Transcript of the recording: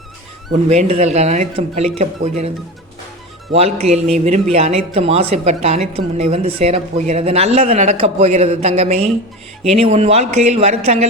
உன் வேண்டுதல்கள் அனைத்தும் பலிக்கப் போகிறது. வாழ்க்கையில் நீ விரும்பிய அனைத்தும், ஆசைப்பட்ட அனைத்தும் உன்னை வந்து சேரப்போகிறது. நல்லது நடக்கப் போகிறது தங்கமே. இனி உன் வாழ்க்கையில் வருத்தங்கள்.